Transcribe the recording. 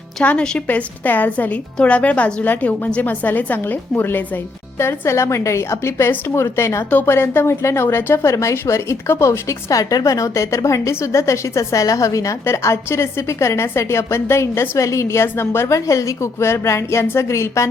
छान अशी पेस्ट तयार झाली. थोडा वेळ बाजूला ठेवू, म्हणजे मसाले चांगले मुरले जाईल. तर चला मंडळी, आपली पेस्ट मुरते ना तोपर्यंत म्हटलं नवऱ्याच्या फरमाईशवर इतकं पौष्टिक स्टार्टर बनवते तर भांडीसुद्धा तशीच असायला हवी ना. तर आजची रेसिपी करण्यासाठी आपण the Indus Valley, India's number one healthy cookware brand यांचं ग्रिल पॅन.